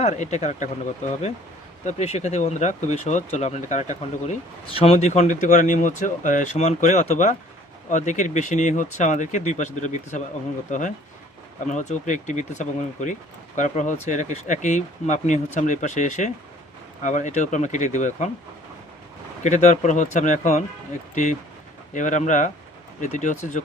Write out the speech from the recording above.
আর এটাকে আরেকটা খণ্ড করতে হবে। তো প্রিয় শিক্ষার্থী বন্ধুরা, খুবই সহজ, চলো আমরা এটাকে আরেকটা খণ্ড করি। সমদ্বিখণ্ডিত করার নিয়ম হচ্ছে সমান করে অথবা অর্ধেকের বেশি নিয়ে হচ্ছে আমাদেরকে দুই পাশে দুটো বৃত্তচাপ অঙ্কন করতে হয়। আমরা হচ্ছে উপরে একটি বৃত্তচাপ অঙ্কন করি, করার পর হচ্ছে এটাকে একই মাপ নিয়ে হচ্ছে আমরা এই পাশে এসে আবার এটার উপর আমরা কেটে দেবো। এখন কেটে দেওয়ার পর হচ্ছে আমরা এখন একটি, এবার আমরা এই দুটি হচ্ছে যোগ।